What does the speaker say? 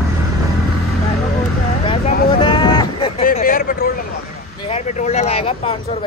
पैसा बहुत है। बेयर पेट्रोल डलवा देगा, बेयर पेट्रोल डलवाएगा 500 रुपए।